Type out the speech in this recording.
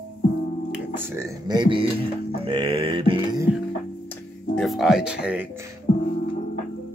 Let's see, maybe if I take